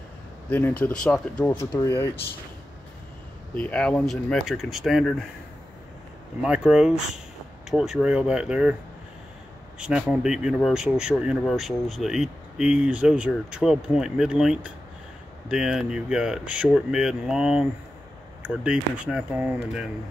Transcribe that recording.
Then into the socket drawer for 3/8, the Allens in metric and standard, the micros, Torx rail back there, Snap-on deep universals, short universals, the E's, those are 12 point mid-length. Then you've got short, mid, and long, or deep and snap-on, and then